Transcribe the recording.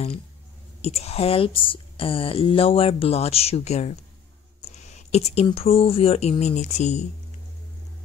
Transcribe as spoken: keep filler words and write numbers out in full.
It helps uh, lower blood sugar. It improves your immunity.